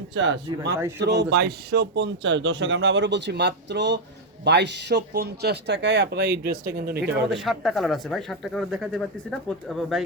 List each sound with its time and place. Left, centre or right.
0.1 s speech: right
7.3 s speech: centre